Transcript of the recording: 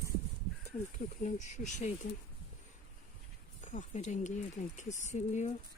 Tam kökünün şu şeyden, kahverengi yerden kesiliyor.